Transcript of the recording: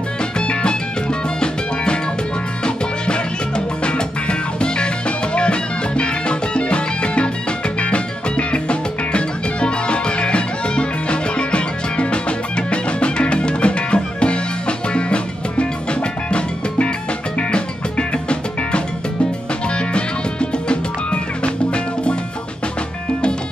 (no speech)